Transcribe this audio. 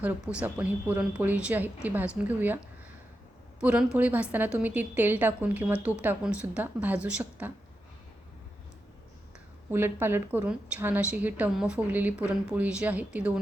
खरपूस आपण ही पुरणपोळी जी आहे ती भाजून घेऊया. पुरणपोळी भाजताना तुम्ही ती तेल टाकून किंवा तूप टाकूनसुद्धा भाजू शकता. उलटपालट करून छान अशी ही टम्म फुगलेली पुरणपोळी जी आहे ती दोन्ही.